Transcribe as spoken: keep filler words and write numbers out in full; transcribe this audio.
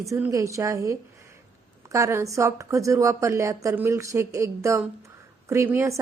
भिजून घ्यायचे आहे, कारण सॉफ्ट खजूर वापरल्या तर मिल्कशेक एकदम क्रीमी असा.